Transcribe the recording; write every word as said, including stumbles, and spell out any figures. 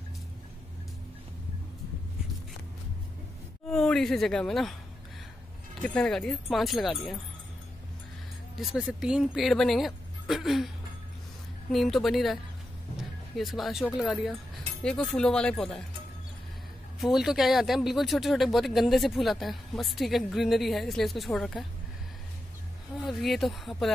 थोड़ी सी जगह में ना कितने लगा दिए, पांच लगा दिए, जिसमें से तीन पेड़ बनेंगे। नीम तो बन ही रहा है, ये इसके बाद अशोक लगा दिया। ये कोई फूलों वाला ही पौधा है, फूल तो क्या ही आते हैं, बिल्कुल छोटे छोटे बहुत ही गंदे से फूल आते हैं। बस ठीक है, ग्रीनरी है इसलिए इसको छोड़ रखा है। और ये तो अपना।